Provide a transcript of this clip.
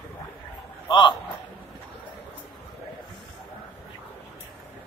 Ó.